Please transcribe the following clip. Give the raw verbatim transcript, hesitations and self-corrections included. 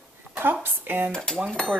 cups and one quarter.